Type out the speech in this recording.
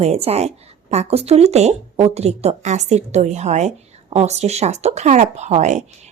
হয়ে যায়, পাকস্থলীতে অতিরিক্ত অ্যাসিড তৈরি হয়, অস্ত্রের স্বাস্থ্য খারাপ হয়।